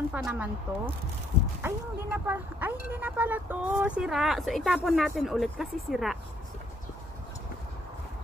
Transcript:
Pa naman to. Ay, hindi na pala to sira. So, itapon natin ulit kasi sira.